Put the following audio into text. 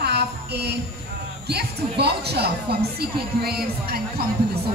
Have a gift voucher from CK Graves and Company. So